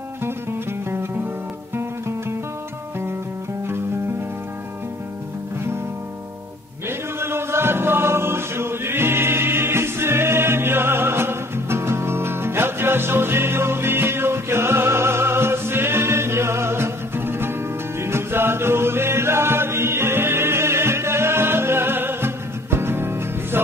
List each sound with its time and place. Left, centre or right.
0.2 s music: right
6.9 s chant: right